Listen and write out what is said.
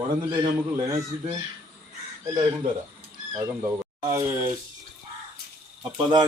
ഓനൊന്നുമില്ല, നമുക്ക് ഉള്ളതിനനുസരിച്ചിട്ട് എല്ലാവർക്കും തരാം. അതൊക്കെ ഉണ്ടാവും. അപ്പൊ അതാ.